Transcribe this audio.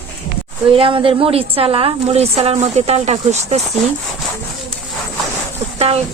তো এটা আমাদের মরিচ চালা, মরিচ চালার মধ্যে তালটা খুঁজতেছি। তাল।